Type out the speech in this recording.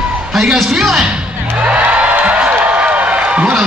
How you guys feeling? What a